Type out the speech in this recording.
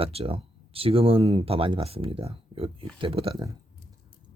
받죠. 지금은 더 많이 받습니다. 이때보다는.